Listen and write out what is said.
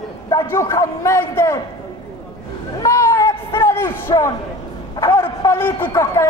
That you have made the no extradition for political.